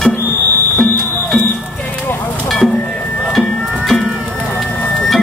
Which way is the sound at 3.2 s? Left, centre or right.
Centre.